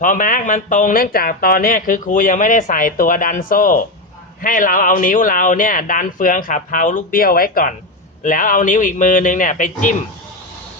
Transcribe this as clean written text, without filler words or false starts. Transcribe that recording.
พอ mark มันตรงเนื่องจากตอนนี้คือครูยังไม่ได้ใส่ตัวดันโซ่ ให้เราเอานิ้วเราเนี่ยดันเฟืองขับเพลาลูกเบี้ยวไว้ก่อน แล้วเอานิ้วอีกมือนึงเนี่ยไปจิ้ม